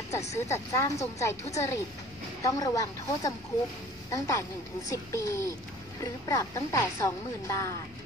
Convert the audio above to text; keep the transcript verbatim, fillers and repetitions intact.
จัดซื้อจัดจ้างจงใจทุจริต ต้องระวังโทษจำคุกตั้งแต่ หนึ่งถึงสิบ ปี หรือปรับตั้งแต่ สองหมื่น บาท